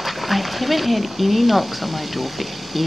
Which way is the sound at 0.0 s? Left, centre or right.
Centre.